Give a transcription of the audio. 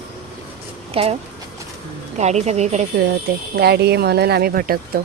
काय हो? गाडी सगळीकडे फिरवते. गाडी आहे म्हणून आम्ही भटकतो.